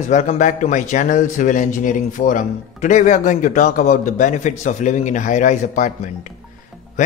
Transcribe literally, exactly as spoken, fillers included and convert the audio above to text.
Welcome back to my channel Civil Engineering Forum. Today we are going to talk about the benefits of living in a high-rise apartment.